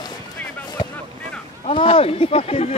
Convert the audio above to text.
I know, it's fucking.